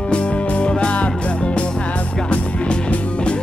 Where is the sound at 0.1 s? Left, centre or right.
Left.